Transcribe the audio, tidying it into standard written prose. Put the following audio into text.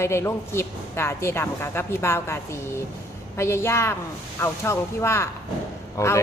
ได้ลงคลิปกะเจดำกะกับพี่บ่าวกะสีพยายามเอาช่องที่ว่า เอา